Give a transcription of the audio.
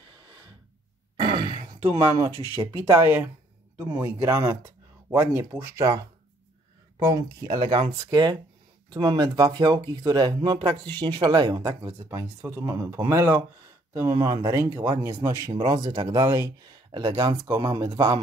Tu mamy oczywiście pitaje. Tu mój granat ładnie puszcza pąki eleganckie. Tu mamy dwa fiołki, które no praktycznie szaleją, tak drodzy Państwo. Tu mamy pomelo, tu mamy mandarynkę, ładnie znosi mrozy i tak dalej. Elegancko mamy dwa.